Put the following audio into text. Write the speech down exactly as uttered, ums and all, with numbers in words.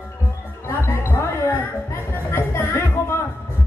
รอแป๊บ ช้าอยู่เลย แป๊บนึงนะจ๊ะ รีบเข้ามา